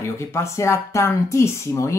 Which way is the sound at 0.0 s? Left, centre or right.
Left.